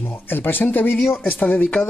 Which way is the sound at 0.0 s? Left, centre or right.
Left.